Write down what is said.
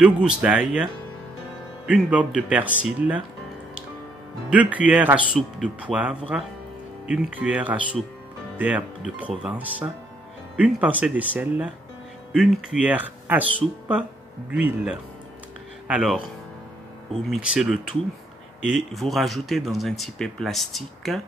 2 gousses d'ail, une botte de persil, 2 cuillères à soupe de poivre, une cuillère à soupe d'herbe de Provence, une pincée de sel, une cuillère à soupe d'huile. Alors, vous mixez le tout et vous rajoutez dans un tippet plastique.